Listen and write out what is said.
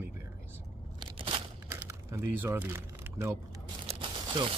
Berries. And these are the, nope. So.